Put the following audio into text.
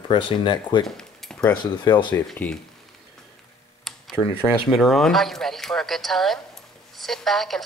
Pressing that quick press of the failsafe key. Turn the transmitter on. Are you ready for a good time? Sit back and